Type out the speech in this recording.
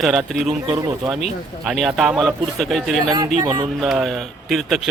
रात्री रूम करून होतो आम्ही आणि आता आम्हाला पुढचं काहीतरी नंदी म्हणून तीर्थक्षेत्र.